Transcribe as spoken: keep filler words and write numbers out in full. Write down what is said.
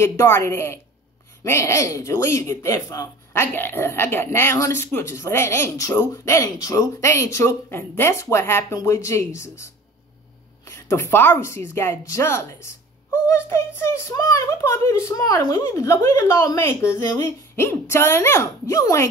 Get darted at. Man, that ain't true. Where you get that from? I got uh, I got nine hundred scriptures for that. That ain't true. That ain't true. That ain't true. And that's what happened with Jesus. The Pharisees got jealous. Who was they so smart? We probably the smarter. We, we, we the lawmakers, and we he telling them, you ain't.